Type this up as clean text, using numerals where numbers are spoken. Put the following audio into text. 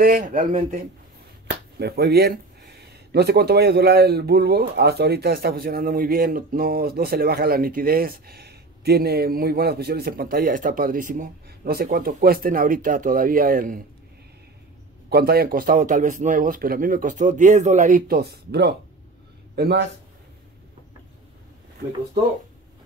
Realmente me fue bien. No sé cuánto vaya a durar el bulbo. Hasta ahorita está funcionando muy bien. No se le baja la nitidez. Tiene muy buenas funciones en pantalla. Está padrísimo. No sé cuánto cuesten ahorita todavía en cuánto hayan costado tal vez nuevos. Pero a mí me costó 10 dolaritos, bro. Es más, me costó.